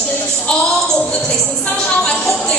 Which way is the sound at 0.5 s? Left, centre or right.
Centre.